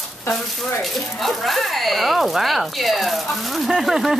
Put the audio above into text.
I was right. All right. Oh, wow. Thank you.